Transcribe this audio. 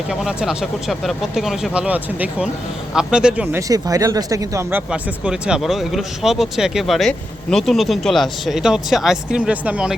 কেমন আছেন? আশা করছি আপনারা প্রত্যেক মানুষই ভালো আছেন। দেখুন, আপনাদের জন্য সেই ভাইরাল ড্রেসটা কিন্তু আমরা পারচেস করেছি আবারও। এগুলো সব হচ্ছে একেবারে নতুন নতুন চলে আসছে। এটা হচ্ছে ice cream dress নামে অনেক।